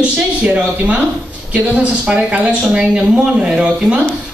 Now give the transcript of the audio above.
Έχει ερώτημα, και εδώ θα σας παρακαλέσω να είναι μόνο ερώτημα.